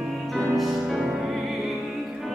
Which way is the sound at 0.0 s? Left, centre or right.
Centre.